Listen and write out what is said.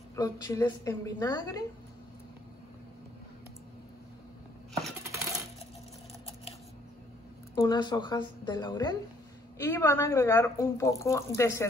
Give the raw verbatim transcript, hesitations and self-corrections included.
Los chiles en vinagre. Unas hojas de laurel. Y van a agregar un poco de cebolla.